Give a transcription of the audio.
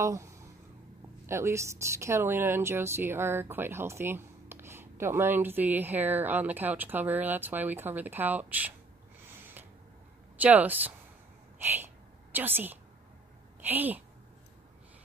At least Catalina and Josie are quite healthy. Don't mind the hair on the couch cover, that's why we cover the couch. Jose. Hey, Josie. Hey.